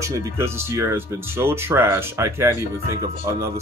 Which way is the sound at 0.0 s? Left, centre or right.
Centre.